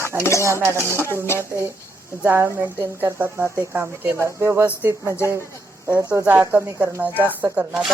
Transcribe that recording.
आणि ह्या मॅडमनी पूर्ण ते जाळ मेंटेन करतात ना, ते काम केलं व्यवस्थित. म्हणजे तो जाळ कमी करणं, जास्त करणं. आता.